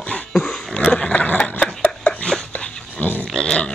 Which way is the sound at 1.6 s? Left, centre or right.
Left.